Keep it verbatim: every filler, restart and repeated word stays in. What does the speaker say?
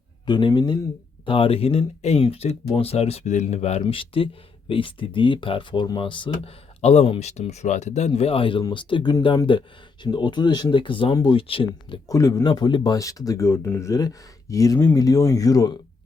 Döneminin tarihinin en yüksek bonservis bedelini vermişti ve istediği performansı alamamıştı Musrati'den ve ayrılması da gündemde. Şimdi otuz yaşındaki Zambo için de kulübü Napoli başlıkta da gördüğünüz üzere yirmi milyon euro.